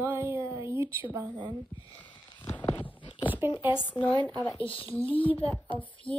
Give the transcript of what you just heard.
Neue YouTuberin. Ich bin erst 9, aber ich liebe auf jeden